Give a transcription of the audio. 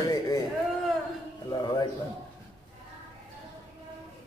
Oui, oui. Allahu akbar.